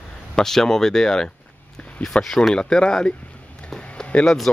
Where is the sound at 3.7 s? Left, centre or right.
Centre.